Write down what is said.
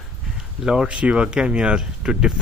Lord Shiva came here to defend.